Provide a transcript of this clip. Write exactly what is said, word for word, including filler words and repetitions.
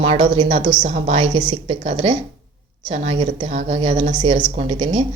ಮಾಡೋದ್ರಿಂದ ಅದು ಸಹ ಬಾಯಿಗೆ ಸಿಗಬೇಕಾದ್ರೆ ಚೆನ್ನಾಗಿರುತ್ತೆ. ಹಾಗಾಗಿ ಅದನ್ನು ಸೇರಿಸ್ಕೊಂಡಿದ್ದೀನಿ.